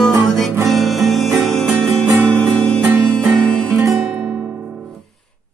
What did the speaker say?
De ti.